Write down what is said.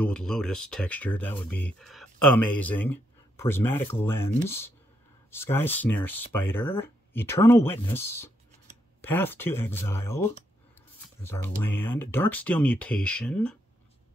Jeweled Lotus texture, that would be amazing. Prismatic Lens, Skysnare Spider, Eternal Witness, Path to Exile. There's our land, Darksteel Mutation.